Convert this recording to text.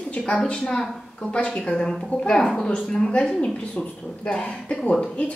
Обычно колпачки, когда мы покупаем в художественном магазине, присутствуют. Да. Так вот, эти